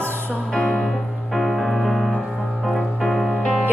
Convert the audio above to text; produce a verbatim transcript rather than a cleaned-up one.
Song.